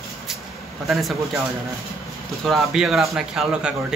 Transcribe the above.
पता नहीं सबको क्या हो जा रहा है। तो थोड़ा आप भी अगर अपना ख्याल रखा करो।